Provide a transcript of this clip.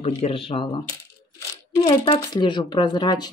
Держала. Я и так слежу прозрачно.